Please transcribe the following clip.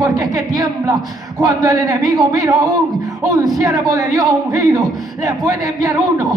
Porque es que tiembla cuando el enemigo mira a un siervo de Dios ungido. Le puede enviar uno.